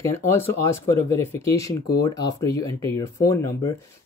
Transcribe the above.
It can also ask for a verification code after you enter your phone number.